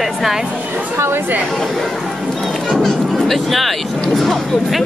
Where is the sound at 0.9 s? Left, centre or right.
Right.